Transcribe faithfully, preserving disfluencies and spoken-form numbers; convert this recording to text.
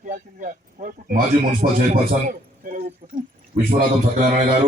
మాజీ municipal chairperson Viswanatham Satyanarayana గారు.